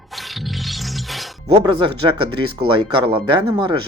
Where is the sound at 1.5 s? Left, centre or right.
Right.